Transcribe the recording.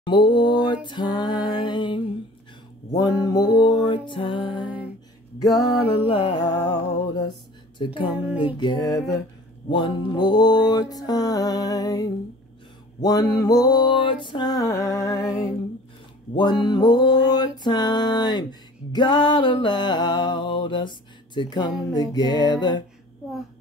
More time, one more time, God allowed us to come together. One more time, one more time, one more time, God allowed us to come together.